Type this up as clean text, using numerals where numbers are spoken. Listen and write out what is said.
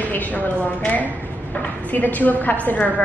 Patient a little longer. See the Two of Cups in reverse.